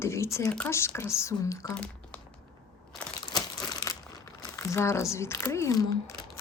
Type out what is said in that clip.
Дивіться, яка ж красунька. Зараз відкриємо.